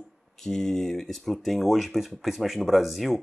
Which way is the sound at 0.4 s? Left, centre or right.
Centre.